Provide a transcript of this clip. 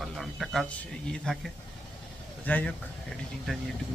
পারলে অনেকটা কাজ এগিয়ে থাকে। তো যাই হোক, এডিটিংটা নিয়ে একটু।